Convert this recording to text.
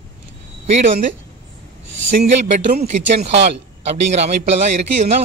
வீடு வந்து single bedroom kitchen hall அப்படிங்கிற அமைப்பில் தான் இருக்குது. இருந்தாலும்.